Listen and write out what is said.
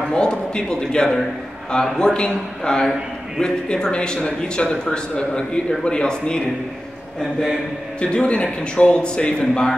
Multiple people together working with information that each other person, everybody else needed, and then to do it in a controlled, safe environment.